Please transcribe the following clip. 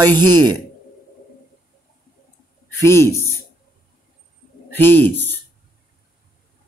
Hair. Face. Face.